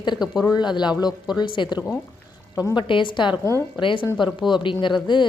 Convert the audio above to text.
சேர்த்துருக்க பொருள் அதில் அவ்வளோ பொருள் சேர்த்துருக்கோம். ரொம்ப டேஸ்ட்டாக இருக்கும். ரேஷன் பருப்பு அப்படிங்கிறது.